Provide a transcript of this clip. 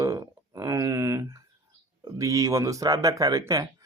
ಈ ಒಂದು ಶ್ರಾದ್ದ ಕಾರ್ಯಕ್ಕೆ.